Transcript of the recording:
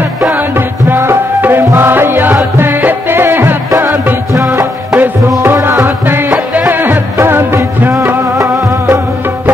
हत्थां दी छां, वे माया तैं ते हत्थां दी छां, वे सोहना तैं ते हत्थां दी छां।